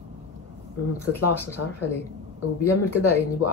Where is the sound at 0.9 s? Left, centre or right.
Left.